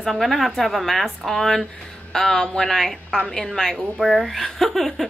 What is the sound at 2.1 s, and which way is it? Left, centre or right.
Speech, centre.